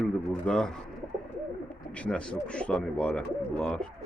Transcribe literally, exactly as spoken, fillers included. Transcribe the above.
Burada iki nəsil quşdan ibarətdir bunlar.